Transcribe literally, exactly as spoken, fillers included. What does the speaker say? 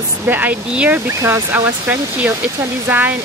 The idea, because our strategy of Italdesign.